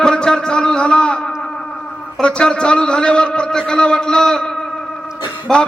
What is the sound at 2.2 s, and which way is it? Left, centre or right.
A man's voice, centre.